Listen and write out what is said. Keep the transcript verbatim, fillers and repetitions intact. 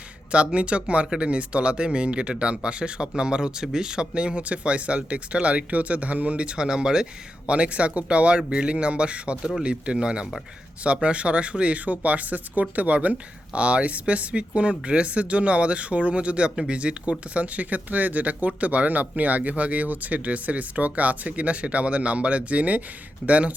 চাঁদনি চক মার্কেটের নিচতলাতে মেইন গেটের ডান পাশে। শপ নাম্বার হচ্ছে বিশ, শপ নেম হচ্ছে ফয়সাল টেক্সটাইল। আরেকটি হচ্ছে ধানমন্ডি ছয় নাম্বারে অনেক সাকুব tower, building number সতেরো, লিফটের নয় নাম্বার। সো আপনারা সরাসরি এসেও পারচেস করতে পারবেন। আর স্পেসিফিক কোনো ড্রেসের জন্য আমাদের শোরুমে যদি আপনি ভিজিট করতে চান, সেক্ষেত্রে যেটা করতে পারেন, আপনি আগেভাগেই হচ্ছে ড্রেসের স্টক আছে কিনা সেটা আমাদের নাম্বারে জেনে দেন।